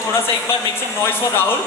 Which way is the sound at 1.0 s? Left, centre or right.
Left.